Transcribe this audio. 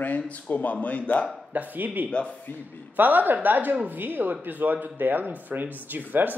Friends como a mãe da Phoebe. Da Phoebe. Fala a verdade, eu vi o episódio dela em Friends diversas